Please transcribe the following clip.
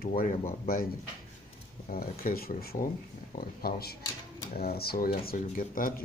To worry about buying a case for your phone or a pouch. So you get that.